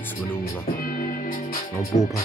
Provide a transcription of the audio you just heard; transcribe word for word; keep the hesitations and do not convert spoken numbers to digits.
Maneuver. Now ball pack.